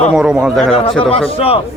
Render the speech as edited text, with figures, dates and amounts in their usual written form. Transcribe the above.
বড় মাছ দেখা যাচ্ছে দর্শক।